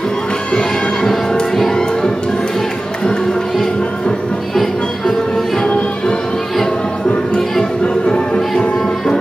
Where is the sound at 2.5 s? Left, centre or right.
Centre.